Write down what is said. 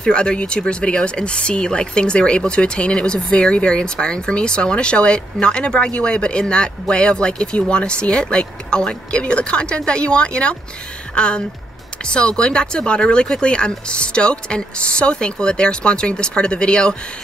Through other YouTubers' videos and see like things they were able to attain, and it was very, very inspiring for me. So I want to show it, not in a braggy way, but in that way of like, if you want to see it, like I want to give you the content that you want, you know? So going back to Ibotta really quickly, I'm stoked and so thankful that they are sponsoring this part of the video.